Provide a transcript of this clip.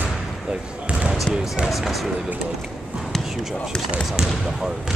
Like my TAs last semester, they did like a huge exercise on like the heart.